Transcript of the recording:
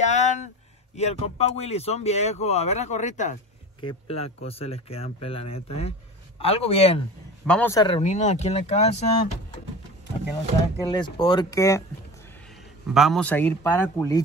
Y el compa Willy son viejos. A ver las gorritas. Qué placos se les quedan, la neta, ¿eh? Algo bien. Vamos a reunirnos aquí en la casa. Aquí en Los Ángeles, porque vamos a ir para Culichi.